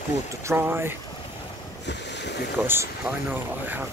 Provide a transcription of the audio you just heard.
Good to try, because I know I have.